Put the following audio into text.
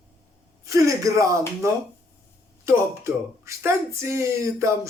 Філігранно, тобто штанці там.